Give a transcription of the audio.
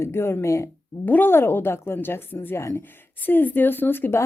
Görmeye, buralara odaklanacaksınız yani. Siz diyorsunuz ki ben